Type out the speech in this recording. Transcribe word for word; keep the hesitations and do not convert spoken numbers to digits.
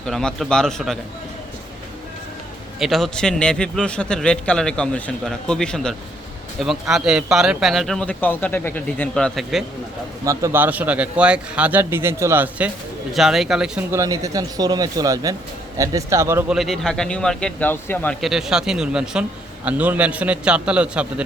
করা মাত্র বারোশো টাকায়। এটা হচ্ছে নেভি ব্লুর সাথে রেড কালারের কম্বিনেশন করা, খুবই সুন্দর। এবং পাড়ের প্যানেলটার মধ্যে কলকা টাইপ একটা ডিজাইন করা থাকবে, মাত্র বারোশো টাকায়। কয়েক হাজার ডিজাইন চলে আসছে। যারা এই কালেকশনগুলো নিতে চান শোরুমে চলে আসবেন। অ্যাড্রেসটা আবারও বলে দিই, ঢাকা নিউ মার্কেট, গাউসিয়া মার্কেটের সাথেই নূর ম্যানশন। আর নূর ম্যানশনের চারতলা হচ্ছে আপনাদের।